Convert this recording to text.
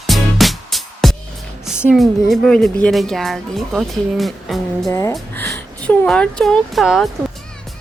Şimdi böyle bir yere geldik. Otelin önünde. Şunlar çok tatlı.